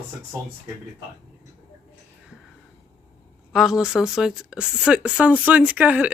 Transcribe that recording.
Саксонской Британии. Англосансонська.